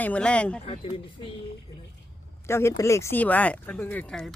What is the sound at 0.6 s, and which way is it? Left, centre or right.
Speech, left.